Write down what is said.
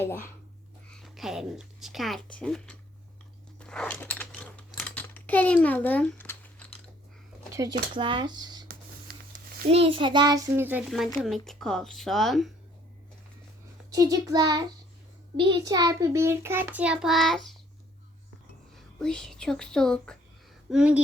Kalemi çıkartın. Kalem alın. Çocuklar. Neyse, dersimiz hadi matematik olsun. Çocuklar, 1 çarpı 1 kaç yapar? Uy, çok soğuk. Bunu.